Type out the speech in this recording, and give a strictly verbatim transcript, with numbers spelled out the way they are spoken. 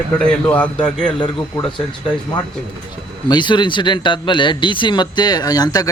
ಕಡೆ ಎಲ್ಲೂ ಆಗದಾಗೆ ಎಲ್ಲರಿಗೂ ಕೂಡ ಸೆನ್ಸಿಟೈಸ್ ಮಾಡ್ತೀವಿ. ಮೈಸೂರು ಇನ್ಸಿಡೆಂಟ್ ಆದಮೇಲೆ ಡಿ ಸಿ ಮತ್ತೆ ಅಂಥ.